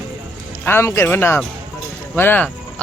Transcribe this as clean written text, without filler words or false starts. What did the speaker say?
આમ કર વના, આમ વના.